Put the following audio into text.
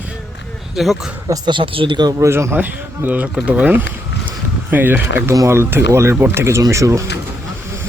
যাই হোক, রাস্তার সাথে যদি কারো প্রয়োজন হয় যোগাযোগ করতে পারেন। এই যে একদম ওয়ালের পর থেকে জমি শুরু।